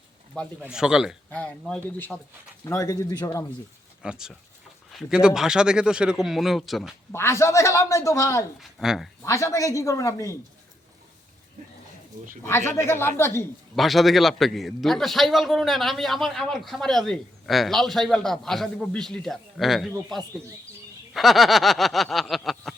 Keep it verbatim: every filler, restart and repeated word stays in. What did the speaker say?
বালতি পাই না। সকালে? হ্যাঁ, নয় কেজি সাত, নয় কেজি দুইশো গ্রাম হয়েছে। আচ্ছা, কিন্তু ভাষা দেখে তো সেরকম মনে হচ্ছে না। ভাষা দেখে লাভ নাই তো ভাই। হ্যাঁ। ভাষা দেখে কি করবেন আপনি? ভাষা দেখে লাভটা কি? ভাষা দেখে লাভটা কি? দু- একটা সাইবাল করুন নেন, আমি আমার আমার খামারে আছে হ্যাঁ। লাল সাইবালটা, ভাষা দিব বিশ লিটার, দুধ হ্যাঁ। দিব পাঁচ কেজি।